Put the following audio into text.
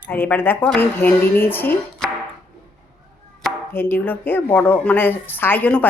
আর এবার দেখো আমি ভেন্ডি নিয়েছি, ভেন্ডিগুলোকে বড় মানে সাইজ অনুপাতে।